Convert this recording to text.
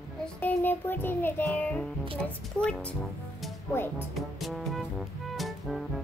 Let's gonna put in there. Let's put, wait.